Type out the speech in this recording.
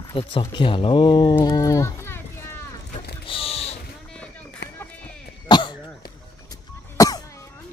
Tuaj txog kiag lauj.